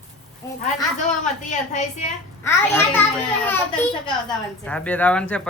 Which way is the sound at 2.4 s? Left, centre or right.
Centre.